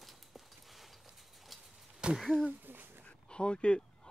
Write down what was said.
Honk it.